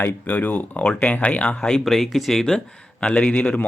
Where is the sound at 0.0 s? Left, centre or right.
Left.